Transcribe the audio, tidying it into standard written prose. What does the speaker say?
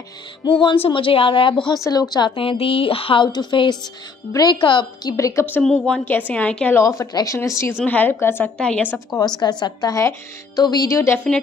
Move on से मुझे याद आया, बहुत से लोग चाहते हैं the how to face breakup, कि ब्रेकअप से मूव ऑन कैसे आए, क्या law of attraction इस चीज़ में हेल्प कर सकता है? Yes of course कर सकता है। तो वीडियो डेफिनेटली।